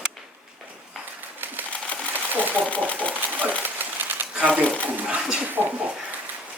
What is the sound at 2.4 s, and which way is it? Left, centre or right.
Typewriter, right.